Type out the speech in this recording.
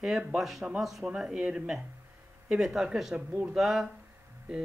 E. Başlama, sona erme. Evet arkadaşlar, burada.